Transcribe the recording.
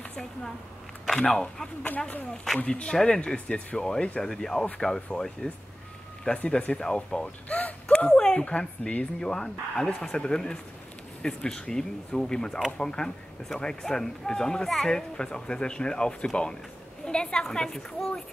Zeig mal. Genau. Hatten wir noch sowas. Und die Challenge ist jetzt für euch, also die Aufgabe für euch ist, dass ihr das jetzt aufbaut. Cool! Du kannst lesen, Johann. Alles, was da drin ist, ist beschrieben, so wie man es aufbauen kann. Das ist auch extra ein besonderes Zelt, was auch sehr, sehr schnell aufzubauen ist. Und das ist auch ganz groß.